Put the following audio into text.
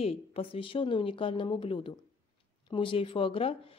Посвященный уникальному блюду. Музей фуагра.